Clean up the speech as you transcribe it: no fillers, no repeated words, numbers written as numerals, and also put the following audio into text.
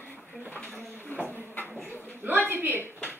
Ну а теперь.